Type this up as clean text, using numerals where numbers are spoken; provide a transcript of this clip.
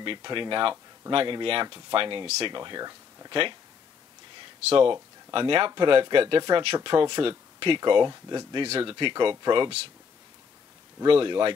Be putting out, we're not going to be amplifying any signal here. Okay? So on the output I've got differential probe for the Pico. These are the Pico probes. Really like